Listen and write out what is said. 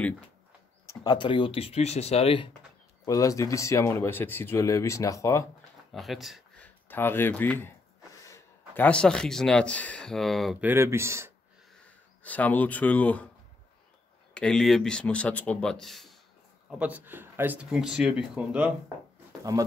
პატრიოტისთვის ეს არის ყველაზე დიდი სიამოვნება ესეთი სიძველეების ნახვა. ნახეთ, თაღები, გასახიზნად, ბერების სამლოცველო კელიების მოსაწყობად. ალბათ აი ესეთი ფუნქციები ჰქონდა ამ.